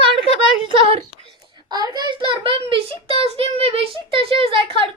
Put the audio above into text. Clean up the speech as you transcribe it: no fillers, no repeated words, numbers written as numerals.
Arkadaşlar. Arkadaşlar, ben Beşiktaşlıyım ve Beşiktaş'a özel kart.